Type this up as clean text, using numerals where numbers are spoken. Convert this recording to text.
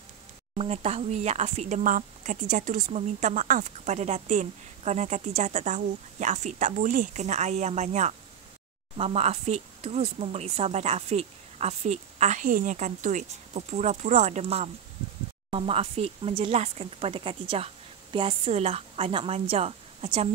Mengetahui yang Afiq demam, Khatijah terus meminta maaf kepada Datin kerana Khatijah tak tahu yang Afiq tak boleh kena air yang banyak. Mama Afiq terus memeriksa badan Afiq. Afiq akhirnya kantoi, berpura-pura demam. Mama Afiq menjelaskan kepada Khatijah, biasalah anak manja, macam